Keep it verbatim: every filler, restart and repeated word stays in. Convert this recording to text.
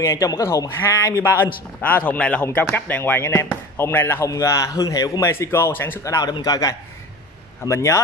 Ngàn cho một cái thùng hai mươi ba inch. Đó, thùng này là thùng cao cấp đàng hoàng nha anh em. Thùng này là thùng uh, thương hiệu của Mexico, sản xuất ở đâu để mình coi coi. Mình nhớ.